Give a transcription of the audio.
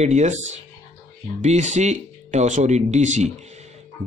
Radius BC, sorry DC.